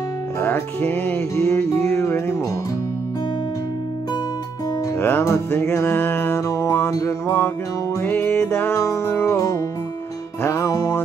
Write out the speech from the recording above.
I can't hear you anymore. I'm a thinking and a wandering, walking way down the road. I want.